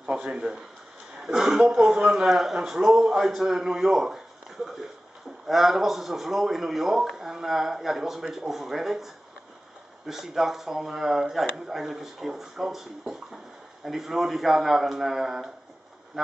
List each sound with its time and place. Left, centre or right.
0.0 s a man's voice: centre
5.5 s a man's voice: centre